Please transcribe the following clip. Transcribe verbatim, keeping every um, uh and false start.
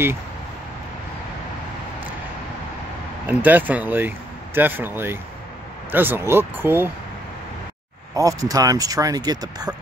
And definitely, definitely doesn't look cool. Oftentimes trying to get the per